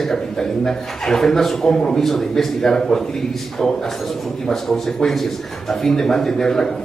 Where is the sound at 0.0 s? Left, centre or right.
Centre.